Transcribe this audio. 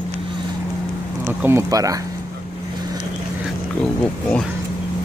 Como para.